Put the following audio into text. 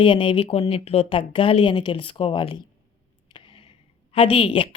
అనేవి కొన్నిట్లో తగ్గాలి అని తెలుసుకోవాలి. అది.